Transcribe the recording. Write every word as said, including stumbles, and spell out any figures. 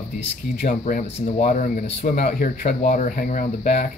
The ski jump ramp that's in the water. I'm gonna swim out here, tread water, hang around the back.